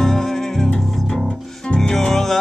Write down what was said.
Your